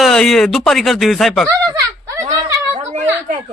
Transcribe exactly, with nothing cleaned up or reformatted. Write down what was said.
हे दुपारी करते होय स्वयंपाक?